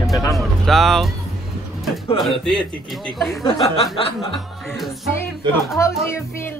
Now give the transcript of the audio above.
Empezamos. Chao. Buenos días, tiki tiki. Steve, how do you feel?